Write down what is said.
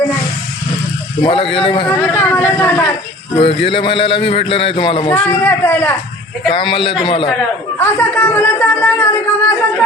नाही. तुम्हाला गेल्या आम्ही कामाला जाणार. गेल्या महिन्याला बी भेटलं नाही तुम्हाला मावशी? नाही भेटायला. का म्हणले तुम्हाला? असं कामाला चालला ना, रिकामा असं.